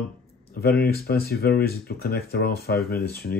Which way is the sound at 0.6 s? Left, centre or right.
Left.